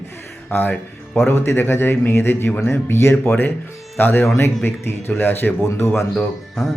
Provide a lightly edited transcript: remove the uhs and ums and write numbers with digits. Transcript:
আর পরবর্তী দেখা যায় মেয়েদের জীবনে বিয়ের পরে তাদের অনেক ব্যক্তি চলে আসে, বন্ধু বান্ধব, হ্যাঁ।